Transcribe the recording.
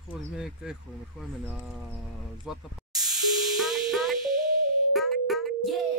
Ходиме, къде ходиме? Ходиме на Златна.